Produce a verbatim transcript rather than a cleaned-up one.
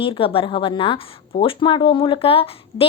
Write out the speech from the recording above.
ದೀರ್ಘ ಬರಹವನ್ನ ಪೋಸ್ಟ್ ಮಾಡುವ ಮೂಲಕ.